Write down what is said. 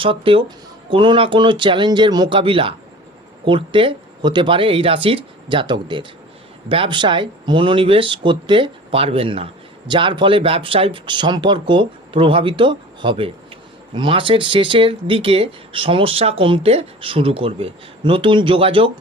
সত্ত্বেও কোনো না কোনো চ্যালেঞ্জের মোকাবিলা করতে হতে পারে এই রাশির জাতকদের। ব্যবসায় মনোনিবেশ করতে পারবেন না, যার ফলে ব্যবসায়িক সম্পর্ক প্রভাবিত হবে। মাসের শেষের দিকে সমস্যা কমতে শুরু করবে। নতুন যোগাযোগ।